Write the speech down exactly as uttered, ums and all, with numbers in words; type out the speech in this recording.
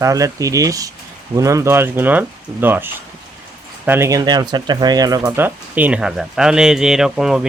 তাহলে তিরিশ গুণন দশ গুণন দশ, তাহলে কিন্তু অ্যান্সারটা হয়ে গেল কত? তিন হাজার। তাহলে এই যে এরকম।